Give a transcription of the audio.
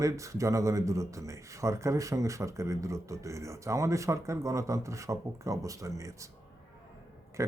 জনগণের দূরত্ব নেই, সরকারের সঙ্গে সরকারের দূরত্ব তৈরি হচ্ছে। আমাদের সরকার গণতন্ত্রের সপক্ষে অবস্থান নিয়েছে।